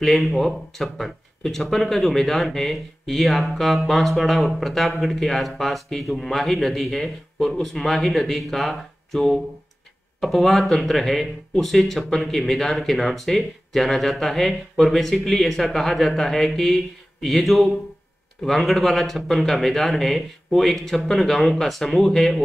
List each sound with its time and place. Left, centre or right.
0.0 s speech: centre